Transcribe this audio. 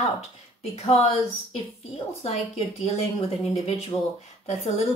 Out, because it feels like you're dealing with an individual that's a little